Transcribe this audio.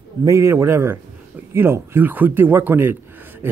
Made it or whatever. You know, who did work on it.